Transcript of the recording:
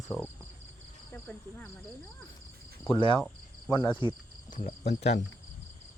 โศก เจ้าเพิ่นสิมามาได้เนาะ พุ่นแล้ววันอาทิตย์พุ่นละวันจันทร์